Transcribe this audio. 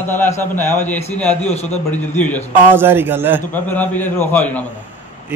تعالیٰ ایسا بنایا ہوا، جے اے سی نے عادی ہوسو تو بڑی جلدی ہوئی جاسو۔ ہاں، ظاہری گل ہے۔ دھپے پھرنا پی جائے، پھر اوکھا ہو جانا بندہ۔